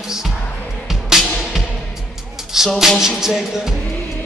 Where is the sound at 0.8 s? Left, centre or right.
Centre.